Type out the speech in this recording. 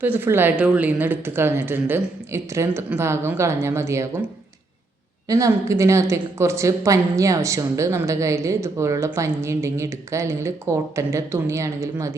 ഇപ്പോൾ ഇത് ഫുള്ളായിട്ട് ഉള്ളിൽ നിന്ന് എടുത്ത് കളഞ്ഞിട്ടുണ്ട്. ഇത്രയും ഭാഗം കളഞ്ഞാൽ മതിയാകും. ഇനി നമുക്കിതിനകത്തേക്ക് കുറച്ച് പഞ്ഞി ആവശ്യമുണ്ട്. നമ്മുടെ കയ്യിൽ ഇതുപോലുള്ള പഞ്ഞി ഉണ്ടെങ്കിൽ എടുക്കുക, അല്ലെങ്കിൽ കോട്ടന്റെ തുണിയാണെങ്കിലും മതി.